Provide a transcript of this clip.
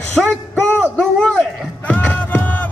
水果芦苇。